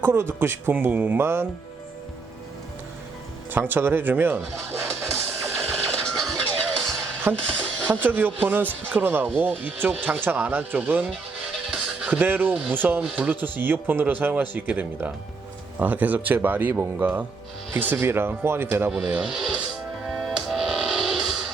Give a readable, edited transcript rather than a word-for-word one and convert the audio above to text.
스피커로 듣고 싶은 부분만 장착을 해주면 한쪽 이어폰은 스피커로 나오고 이쪽 장착 안 한 쪽은 그대로 무선 블루투스 이어폰으로 사용할 수 있게 됩니다. 계속 제 말이 뭔가 빅스비랑 호환이 되나 보네요.